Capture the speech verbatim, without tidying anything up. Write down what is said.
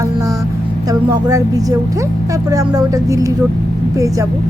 কালনা, তারপর মগরার ব্রিজে উঠে তারপরে আমরা ওটা দিল্লি রোড পেয়ে যাব।